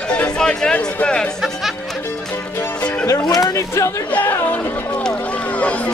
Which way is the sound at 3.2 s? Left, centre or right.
Left.